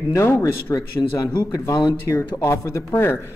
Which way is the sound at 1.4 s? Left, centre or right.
Left.